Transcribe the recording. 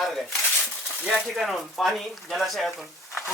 मार्ग आहे. या ठिकाणाहून पाणी जलाशयातून.